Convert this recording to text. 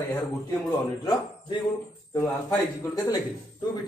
ଏହାର ଗୋଟିଏ ମୂଳ ଅନ୍ୟଟିର ଦ୍ୱିଗୁଣ। ତେଣୁ ଆଲଫା is equal କେତେ ଲେଖିଲି? 2 ବିଟା।